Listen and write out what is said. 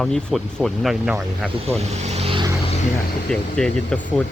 นี้ฝนฝนหน่อยๆค่ะทุกคน นี่ค่ะก๋วยเตี๋ยวเจเย็นตาโฟ。